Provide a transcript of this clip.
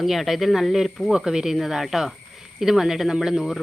ഭംഗിയാട്ടോ. ഇതിൽ നല്ലൊരു പൂവൊക്കെ വിരിയുന്നതാട്ടോ. ഇത് വന്നിട്ട് നമ്മൾ 100.